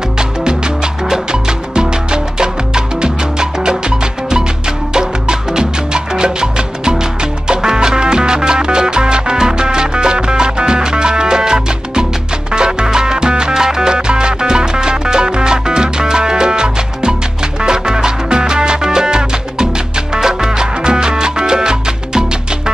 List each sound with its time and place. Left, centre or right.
1.1 s music: right
4.9 s music: right